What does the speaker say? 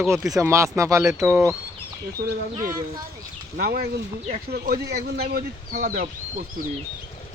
করতেছে মাছ না পালে তো চলে যাবি রে। নামো একজন একসাথে, ওই দিক একজন নামে, ওই দিক ফেলা দেওয়া কস্তুরি।